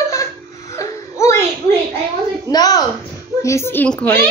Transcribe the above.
Wait, wait, I want to. No! He's in Korea.